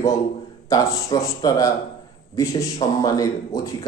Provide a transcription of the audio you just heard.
এবং তার স্রষ্টারা বিশেষ সম্মানের অধিকারী।